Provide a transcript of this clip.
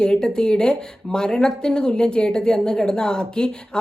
ചേട്ടത്തിയുടെ മരണത്തിന് തുല്യം ചേട്ടത്തി അന്ന് കിടന്ന് ആക്കി.